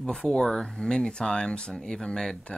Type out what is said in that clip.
Before many times and even made